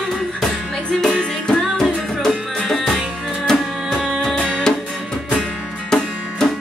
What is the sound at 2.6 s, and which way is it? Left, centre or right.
Music, centre.